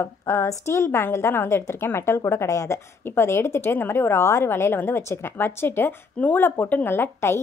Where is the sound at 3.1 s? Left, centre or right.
Left.